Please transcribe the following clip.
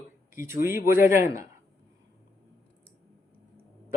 কিছুই বোঝা যায় না।